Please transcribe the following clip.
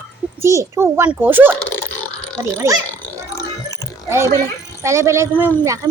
Three, two, one, go shoot. มาดิมาดิ ไปเลยไปเลยไปเลยไปเลยกูไม่อยากให้